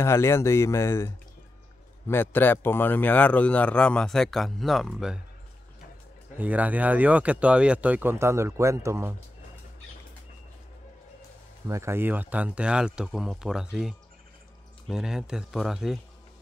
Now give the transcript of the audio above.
Saliendo y me trepo, mano, y me agarro de una rama seca. No, hombre. Y gracias a Dios que todavía estoy contando el cuento, mano. Me caí bastante alto, como por así. Miren, gente, es por así.